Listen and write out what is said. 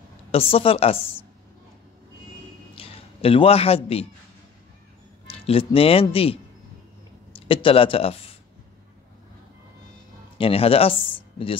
الصفر S، الواحد P، الاثنين D، الثلاثة F. يعني هذا S بدي.